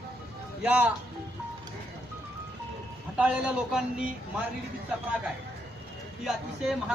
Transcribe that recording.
या हटाळलेल्या लोकांनी मारलेली ती चपराक आहे, ती अतिशय महा.